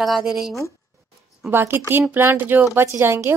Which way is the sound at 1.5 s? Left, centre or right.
Right.